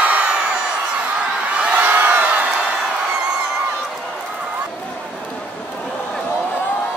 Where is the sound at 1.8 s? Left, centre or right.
Right.